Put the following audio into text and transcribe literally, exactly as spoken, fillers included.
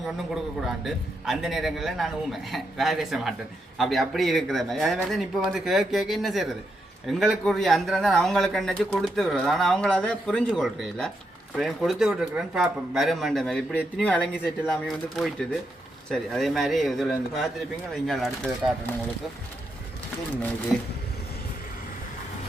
ஒன்றும் கொடுக்கக்கூடாது. அந்த நேரங்களில் நான் ஊமை, வேற பேச மாட்டேன். அப்படி அப்படி இருக்கிற மாதிரி. அதே மாதிரி தான் இப்போ வந்து கேட்க கேட்க என்ன செய்யறது, எங்களுக்குரிய அந்தரம் தான் அவங்களுக்கு என்னச்சு கொடுத்து விடுறது. ஆனால் அவங்கள அதை புரிஞ்சு கொள்றீல்ல. இப்போ கொடுத்து விட்டுருக்குறேன்னு பார்ப்போம் வருமாண்ட மாதிரி. இப்படி எத்தனையோ அலங்கி செட் எல்லாமே வந்து போயிட்டுது. சரி, அதே மாதிரி இதில் வந்து பார்த்துருப்பீங்க. இங்கே அடுத்தது காட்டணும் உங்களுக்கு. இது என்ன இது?